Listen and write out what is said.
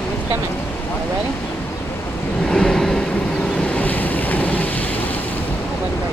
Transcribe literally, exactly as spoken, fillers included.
It's coming. Are you ready? That wasn't very.